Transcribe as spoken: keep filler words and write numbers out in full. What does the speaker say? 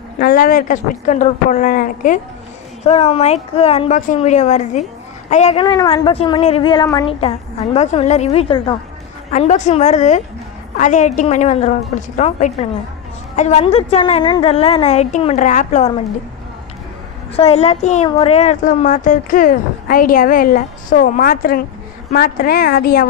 நல்லாவே இருக்க speed control போடலன்னு எனக்கு. ஸோ நம்ம மைக்கு அன்பாக்சிங் வீடியோ வருது. அது ஏற்கனவே நம்ம அன்பாக்சிங் பண்ணி ரிவ்யூ எல்லாம் பண்ணிட்டேன். அன்பாக்சிங் இல்லை, ரிவ்யூ சொல்லிட்டோம். அன்பாக்சிங் வருது, அதே எடிட்டிங் பண்ணி வந்துடுவோம், குடிச்சிக்கிறோம், வெயிட் பண்ணுங்கள். அது வந்துருச்சானா என்னென்னு தெரில, நான் எடிட்டிங் பண்ணுற ஆப்பில் வர மாட்டேது. ஸோ எல்லாத்தையும் ஒரே இடத்துல மாற்றுறதுக்கு ஐடியாவே இல்லை. ஸோ மாற்றுறேன் மாற்றுறேன் அது என்.